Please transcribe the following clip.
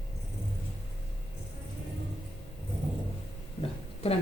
ഇത്ര.